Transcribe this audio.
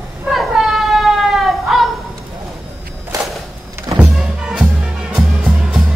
Present arms.